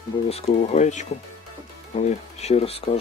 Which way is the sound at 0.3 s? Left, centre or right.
Left.